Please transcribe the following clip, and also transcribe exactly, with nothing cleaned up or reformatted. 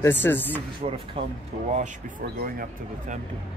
This is Jesus would have come to wash before going up to the temple.